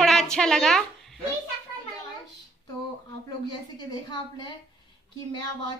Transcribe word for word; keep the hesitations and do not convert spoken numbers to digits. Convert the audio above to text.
बड़ा अच्छा लगा। तो आप लोग जैसे कि देखा आपने कि मैं अब आ